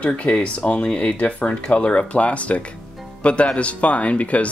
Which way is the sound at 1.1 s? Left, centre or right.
Left.